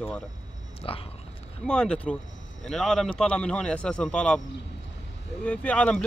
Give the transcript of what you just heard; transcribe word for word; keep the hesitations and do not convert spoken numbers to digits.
الشوارع. لا حول. ما عندها تروح، يعني العالم اللي طالع من هون أساسا طالع، في عالم.